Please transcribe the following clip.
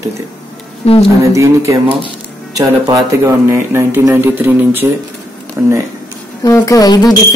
ఇది. దీనికేమో చాలా పాతగా ఉన్నాయి, 1993 నుంచి ఉన్నాయి. ఓకే, ఇది.